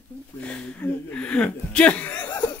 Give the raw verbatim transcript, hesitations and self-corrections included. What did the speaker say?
Just.